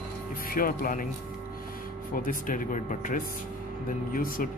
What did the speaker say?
If you are planning for this pterygoid buttress, then you should